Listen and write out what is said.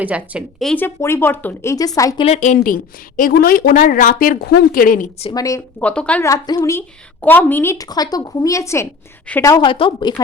যাচ্ছেন। এই যে পরিবর্তন, এই যে সাইকেলের এন্ডিং, এগুলোই ওনার রাতের ঘুম কেড়ে নিচ্ছে। মানে গতকাল রাত্রে উনি ক মিনিট হয়তো ঘুমিয়েছেন, সেটাও হয়তো এখানে।